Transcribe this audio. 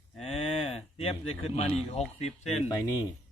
เออเทียบจะขึ้นมานี่ 60 เซน ไปนี่